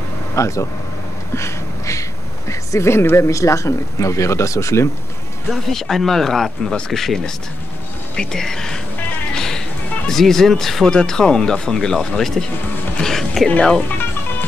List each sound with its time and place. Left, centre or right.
0.4 s speech: left
1.3 s a sound: left
2.7 s speech: left
5.5 s speech: centre
9.3 s music: centre
10.0 s speech: centre